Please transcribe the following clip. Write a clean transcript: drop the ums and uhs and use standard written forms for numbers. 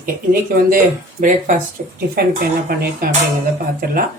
இன்றைக்கி வந்து பிரேக்ஃபாஸ்ட் டிஃபனுக்கு என்ன பண்ணியிருக்கேன் அப்படிங்கிறத பார்த்துடலாம்.